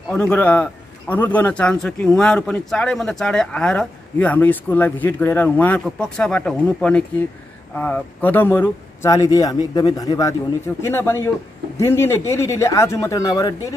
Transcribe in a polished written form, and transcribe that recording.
अनुरोध गर्न चाहन्छु कि उहाँहरू पनि चाँडैभन्दा चाँडै आएर यो हाम्रो स्कुललाई भिजिट गरेर उहाँहरूको पक्षबाट हुनुपर्ने कि कदमहरू चालिदिए हामी एकदमै धन्यवादी हुने थियौँ। किनभने यो दिनदिनै डेली डेली आज मात्र नभएर डेली।